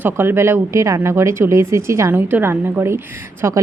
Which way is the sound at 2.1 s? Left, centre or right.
Right.